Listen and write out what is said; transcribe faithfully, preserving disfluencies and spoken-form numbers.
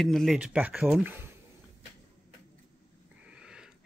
The lid back on.